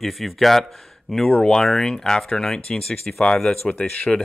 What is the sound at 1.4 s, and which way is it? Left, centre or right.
Speech, centre.